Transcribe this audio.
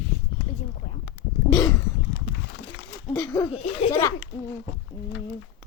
Dziękuję. Dobra.